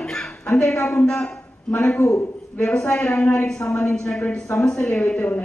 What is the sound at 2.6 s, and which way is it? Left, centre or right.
A man's voice, centre.